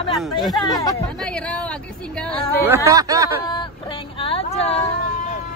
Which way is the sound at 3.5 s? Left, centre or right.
Centre.